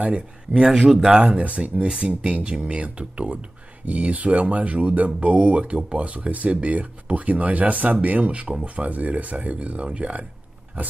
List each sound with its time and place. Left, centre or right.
0.7 s speech: centre
1.1 s speech: right